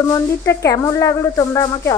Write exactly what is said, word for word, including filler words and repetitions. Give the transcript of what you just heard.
মন্দিরটা কেমন লাগলো তোমরা আমাকে।